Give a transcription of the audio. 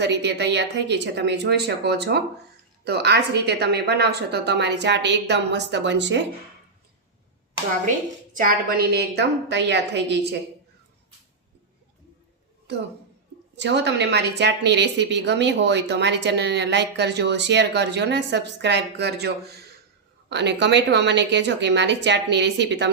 રીતે તૈયાર થઈ ગઈ છે, તમે જોઈ શકો છો. તો આ જ રીતે તમે બનાવશો તો તમારી ચાટ એકદમ મસ્ત બનશે. તો આપણી ચાટ બનીને એકદમ તૈયાર થઈ ગઈ છે. તો જો તમને મારી ચાટની રેસીપી ગમી હોય તો મારી ચેનલને લાઇક કરજો, શેર કરજો ને સબસ્ક્રાઈબ કરજો અને કમેન્ટમાં મને કહેજો કે મારી ચાટની રેસીપી તમને.